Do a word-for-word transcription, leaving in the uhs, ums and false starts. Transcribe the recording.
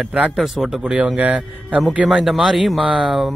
Tractors ஓட்டக்கூடியவங்க, முக்கியமாக இந்த மாதிரி ம.